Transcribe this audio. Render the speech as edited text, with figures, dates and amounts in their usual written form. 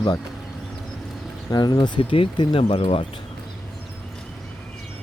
Bug, Narayanganj সিটির 3 নম্বর word.